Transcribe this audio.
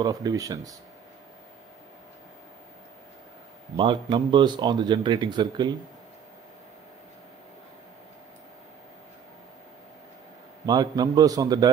Of divisions. Mark numbers on the generating circle. Mark numbers on the